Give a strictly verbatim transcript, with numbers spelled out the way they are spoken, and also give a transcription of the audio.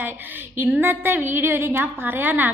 ഇന്നത്തെ വീഡിയോയിൽ ഞാൻ പറയാൻ.